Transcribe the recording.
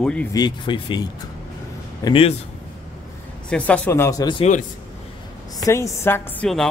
Olho e vê que foi feito. É mesmo? Sensacional, senhoras e senhores. Sensacional.